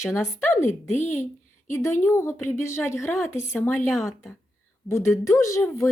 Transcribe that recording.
Що настане день і до нього прибіжать гратися малята. Буде дуже.